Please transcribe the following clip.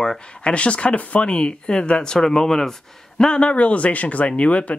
And it's just kind of funny, that sort of moment of, not realization because I knew it, but